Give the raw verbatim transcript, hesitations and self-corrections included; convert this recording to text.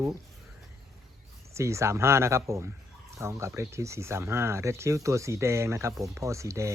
สี่สามห้า นะครับผมท้องกับ Red Q สี่สามห้า Red Q ตัวสีแดงนะครับผมพ่อสีแดง